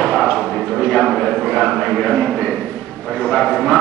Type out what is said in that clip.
Ho detto vediamo qual è il programma, io veramente facevo parte di un